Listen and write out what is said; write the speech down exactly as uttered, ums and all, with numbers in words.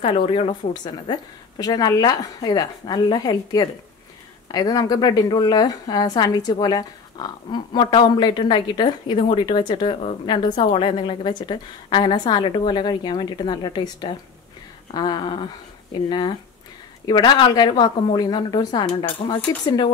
കലോറിയുള്ള ഫ്രൂട്ട്സാണത്. പക്ഷേ നല്ല ഇതാ, നല്ല ഹെൽത്തി അത്. അതായത് നമുക്ക് ബ്രെഡിന്റെ ഉള്ളിൽ സാൻഡ്വിച്ച് പോലെ മുട്ട ഓംലേറ്റ് ഉണ്ടാക്കിയിട്ട് ഇതും കൂടിയിട്ട് വെച്ചിട്ട് രണ്ട് സവോള എന്തെങ്കിലുമൊക്കെ വെച്ചിട്ട് അങ്ങനെ സാലഡ് പോലെ കഴിക്കാൻ വേണ്ടിയിട്ട് നല്ല ടേസ്റ്റാണ്. പിന്നെ ഇവിടെ ആൾക്കാർ വാക്കമോളി എന്ന് പറഞ്ഞിട്ടൊരു സാധനം ഉണ്ടാക്കും. അത് ചിപ്സിന്റെ.